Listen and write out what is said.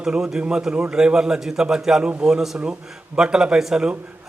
దిగుమతులు, డ్రైవర్ల జీతభత్యాలు, బోనసులు, బట్టల పైసలు.